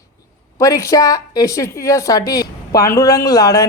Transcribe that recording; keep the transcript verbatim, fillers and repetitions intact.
परीक्षा यशस्वीसाठी पांडुरंग लाडाने.